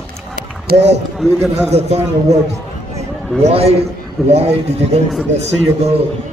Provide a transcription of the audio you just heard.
Paul, you're going to have the final word. Why did you go for the senior goal?